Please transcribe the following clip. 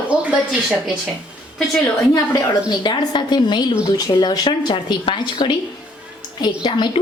લોકો બચી શકે છે. તો ચલો, અહીંયા આપણે અડદની દાળ સાથે મેં લીધું છે લસણ 4થી 5 કળી, એક ટામેટું.